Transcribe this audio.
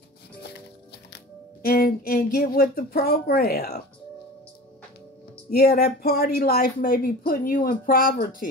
And get with the program. Yeah, that party life may be putting you in poverty.